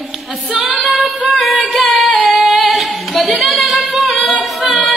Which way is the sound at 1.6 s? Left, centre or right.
Centre.